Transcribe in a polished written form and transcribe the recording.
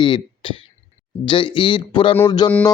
ইট, যে ইট পোড়ানোর জন্য।